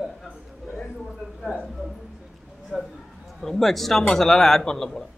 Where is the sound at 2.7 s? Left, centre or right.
Centre.